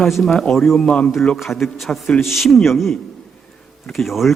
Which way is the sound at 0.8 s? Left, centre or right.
Left.